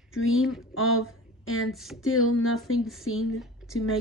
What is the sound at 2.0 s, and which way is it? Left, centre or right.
Speech, left.